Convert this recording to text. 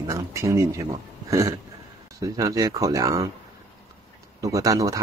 能听进去不？实际上这些口粮，如果单独它。